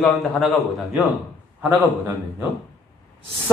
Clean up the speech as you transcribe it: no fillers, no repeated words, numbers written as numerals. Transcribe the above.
가운데 하나가 뭐냐면요.